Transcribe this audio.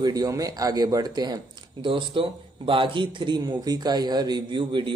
Video में आगे बढ़ते हैं। दोस्तों, बाघी 3 मूवी का यह रिव्यू वीडियो।